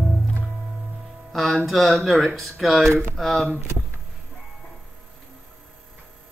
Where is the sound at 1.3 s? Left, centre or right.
Centre.